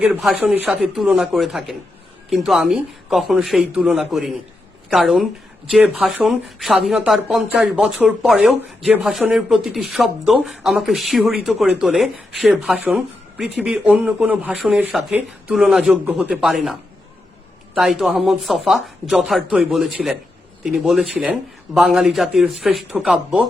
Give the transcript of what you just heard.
ভাষণের সাথে তুলনা করে থাকেন, কিন্তু আমি কখনো সেই তুলনা করিনি। কারণ যে ভাষণ স্বাধীনতার 50 বছর পরেও যে ভাষণের প্রতিটি শব্দ আমাকে শিহরিত করে তোলে, সে ভাষণ পৃথিবীর অন্য কোনো ভাষণের সাথে তুলনাযোগ্য হতে পারে না। তাই তো আহমদ ছফা যথার্থই বলেছিলেন, তিনি বলেছিলেন, বাঙালি জাতির শ্রেষ্ঠ কাব্য।